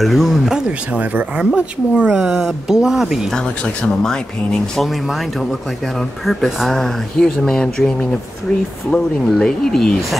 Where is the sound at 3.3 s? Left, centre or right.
Centre.